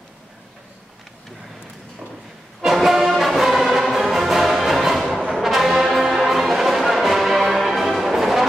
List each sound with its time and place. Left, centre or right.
2.6 s music: centre
5.4 s brass instrument: centre